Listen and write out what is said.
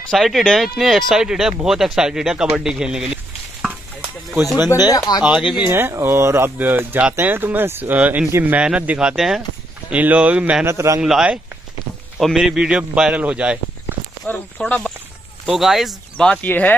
Excited है, इतने excited है, बहुत एक्साइटेड है कबड्डी खेलने के लिए। कुछ बंदे आगे भी हैं और अब जाते हैं, तुम्हें इनकी मेहनत दिखाते हैं, इन लोगों की मेहनत रंग लाए और मेरी वीडियो वायरल हो जाए। और थोड़ा तो गाइस बात यह है।